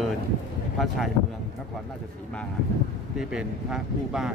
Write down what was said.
ญพระชัยเมืองนครราชสีมา ที่เป็นพระคู่บ้าน